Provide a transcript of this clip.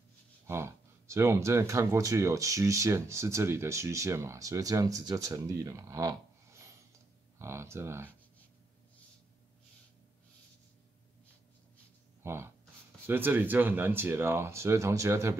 啊，所以我们这里看过去有虚线，是这里的虚线嘛，所以这样子就成立了嘛，哈。好，再来，啊，所以这里就很难解了哦，所以同学要特别。